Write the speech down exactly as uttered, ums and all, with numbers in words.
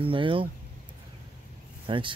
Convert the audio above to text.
Mail. Thanks.